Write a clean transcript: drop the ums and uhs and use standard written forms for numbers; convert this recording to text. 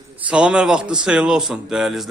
Salam, hər vaxtınız xeyirli olsun, dəyərli izləyicilər.